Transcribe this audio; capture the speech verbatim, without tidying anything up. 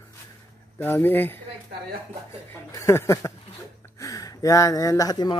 Dami eh. Yan, ayan lahat yung mga